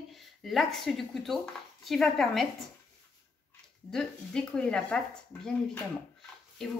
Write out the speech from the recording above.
L'axe du couteau qui va permettre de décoller la pâte, bien évidemment. Et vous